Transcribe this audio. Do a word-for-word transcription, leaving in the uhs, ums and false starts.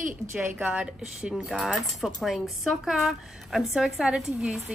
JGuard shin guards for playing soccer. I'm so excited to use these.